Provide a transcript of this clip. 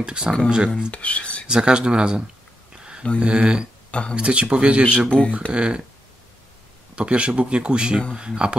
Tych samych grzechów. Za każdym razem. Chcę ci powiedzieć, że Bóg, po pierwsze, Bóg nie kusi, a po